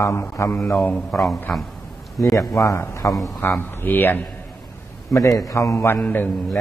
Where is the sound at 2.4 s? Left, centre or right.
Left.